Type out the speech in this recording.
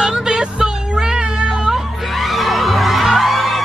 Be so real.